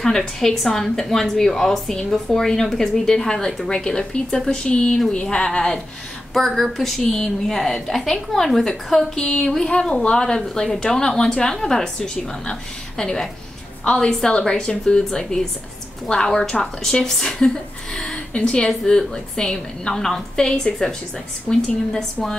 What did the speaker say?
Kind of takes on the ones we've all seen before, you know, because we did have like the regular pizza Pusheen, we had burger Pusheen, we had, I think, one with a cookie, we had a lot of like a donut one too. I don't know about a sushi one though. Anyway, all these celebration foods, like these flour chocolate chips. And she has the like same nom nom face, except she's like squinting in this one.